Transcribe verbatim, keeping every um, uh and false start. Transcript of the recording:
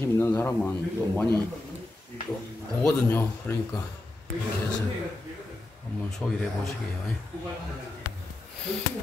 있는 사람은 또 많이 보거든요. 그러니까 이렇게 해서 한번 소개를 해 보시게요.